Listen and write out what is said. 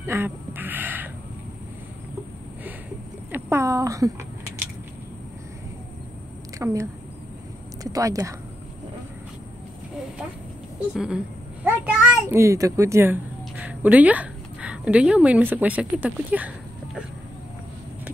Apa? Apa? Ambil satu aja. Ih, takutnya. Udah ya? Udah ya main masak-masak, takut ya.